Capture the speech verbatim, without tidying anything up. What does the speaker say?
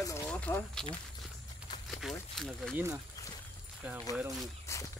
No, ajá. Fue la gallina. Se fueron.